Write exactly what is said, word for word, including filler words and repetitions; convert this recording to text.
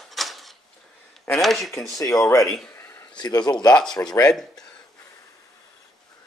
And as you can see already, see those little dots was red?